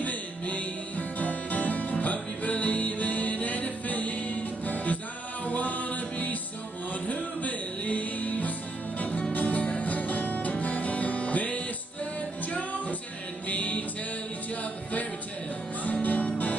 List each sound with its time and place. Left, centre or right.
0.0 s music: left
13.5 s music: left